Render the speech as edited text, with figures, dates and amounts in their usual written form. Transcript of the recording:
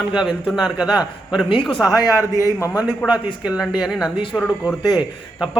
గా వెళ్తున్నారు కదా, మరి మీకు సహాయార్థి అయి మమ్మల్ని కూడా తీసుకెళ్ళండి అని నందీశ్వరుడు కోరితే తప్ప.